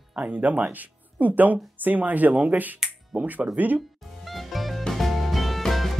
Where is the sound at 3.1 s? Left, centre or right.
Right.